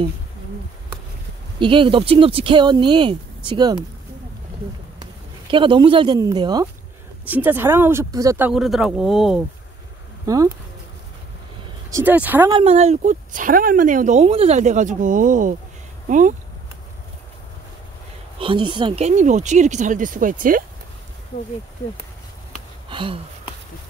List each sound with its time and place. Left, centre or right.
1.6 s speech: right
5.5 s speech: right; by 9.4 s centre
10.2 s speech: centre
11.9 s speech: centre
12.5 s speech: right
18.4 s speech: right
22.8 s speech: right